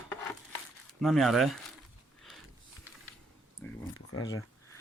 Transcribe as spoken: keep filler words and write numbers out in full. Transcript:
Na miarę. Tak wam pokażę.